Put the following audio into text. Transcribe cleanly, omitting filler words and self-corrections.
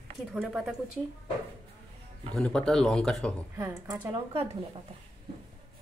কি ধনে পাতা কুচি, ধনে পাতা লঙ্কা সহ। হ্যাঁ, কাঁচা লঙ্কা আর ধনে পাতা।